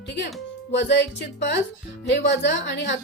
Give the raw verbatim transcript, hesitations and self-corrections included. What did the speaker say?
ठीक आहे. वजा एक छेद पाच हे वजा आणि.